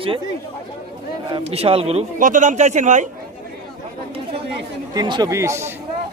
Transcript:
বিশাল গরু। কত দাম চাইছেন ভাই? 320।